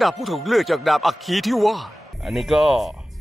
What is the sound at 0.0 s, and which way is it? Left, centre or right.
Speech, centre.